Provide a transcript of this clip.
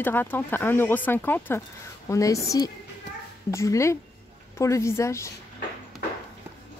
Hydratante à 1,50 €. On a ici du lait pour le visage.